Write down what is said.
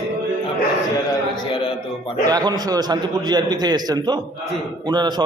আপনার চেহারা চেহারা তো তো এখন শান্তিপুর জিআরপি থেকে এসছেন তো? ওনারা।